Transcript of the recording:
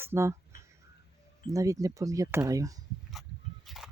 Навіть не пам'ятаю.